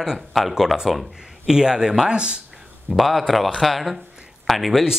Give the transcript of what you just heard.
Al corazón. Y además va a trabajar a nivel